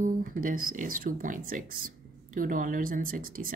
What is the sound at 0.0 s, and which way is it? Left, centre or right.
Speech, right.